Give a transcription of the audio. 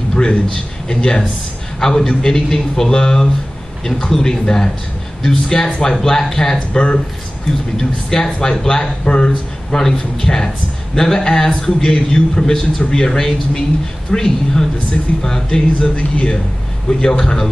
Bridge. And yes, I would do anything for love, including that. Do scats like black cats, birds, excuse me, do scats like black birds running from cats. Never ask who gave you permission to rearrange me 365 days of the year with your kind of